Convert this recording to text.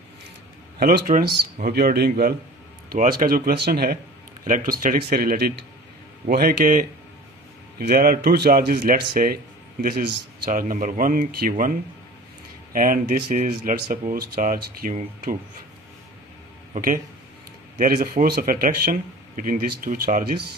Hello students, hope you are doing well. तो आज का जो question है electrostatics से related वो है कि if there are two charges, let's say this is charge number 1 Q1 and this is, let's suppose, charge Q2. Okay, there is a force of attraction between these two charges.